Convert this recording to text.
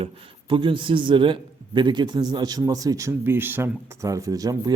Bugün sizlere bereketinizin açılması için bir işlem tarif edeceğim. Bu